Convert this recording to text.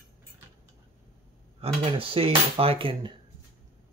I'm going to see if I can.